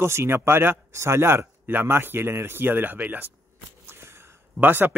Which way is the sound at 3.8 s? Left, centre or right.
Right.